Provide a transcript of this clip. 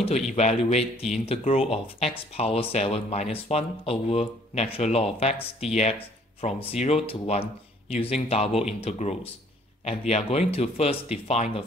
To evaluate the integral of x power 7 minus 1 over natural log of x dx from 0 to 1 using double integrals. And we are going to first define a